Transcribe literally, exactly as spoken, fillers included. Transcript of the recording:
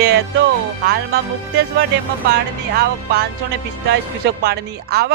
તો હાલમાં મુક્તેશ્વર ડેમમાં પાણીની આવક પાંચસો ને પિસ્તાળીસ ક્યુસેક પાણીની આવક.